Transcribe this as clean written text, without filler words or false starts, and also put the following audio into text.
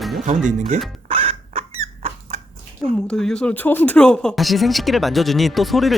가운데 있는 게? 어머, 나 이 소리 처음 들어봐. 다시 생식기를 만져주니 또 소리를.